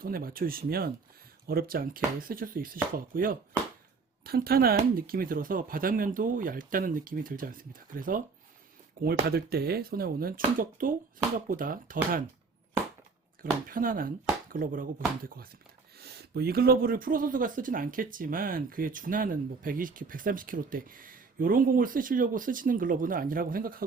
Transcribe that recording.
손에 맞춰주시면 어렵지 않게 쓰실 수 있으실 것 같고요. 탄탄한 느낌이 들어서 바닥면도 얇다는 느낌이 들지 않습니다. 그래서 공을 받을 때 손에 오는 충격도 생각보다 덜한 그런 편안한 글러브라고 보시면 될 것 같습니다. 뭐 이 글러브를 프로 선수가 쓰진 않겠지만 그에 준하는 뭐 120kg, 130kg대 이런 공을 쓰시려고 쓰시는 글러브는 아니라고 생각하고.